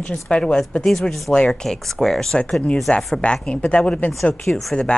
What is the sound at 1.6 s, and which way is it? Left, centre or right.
Speech, centre.